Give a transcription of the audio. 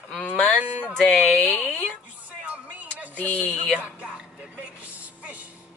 Monday, the